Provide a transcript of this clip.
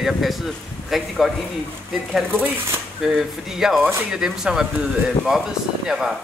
Jeg passede rigtig godt ind i den kategori, fordi jeg er også en af dem, som er blevet mobbet, siden jeg var.